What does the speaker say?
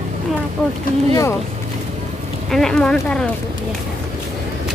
Mlaku dulu ya, guys. Enek montor lho, Bu, biasa.